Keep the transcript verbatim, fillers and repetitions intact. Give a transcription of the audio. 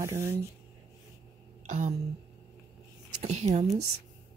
Modern um, hems.